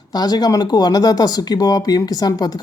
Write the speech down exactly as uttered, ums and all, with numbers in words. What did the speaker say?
తాజాగా మనకు అన్నదాత సుఖీభవ పిఎం కిసాన్ పథకం.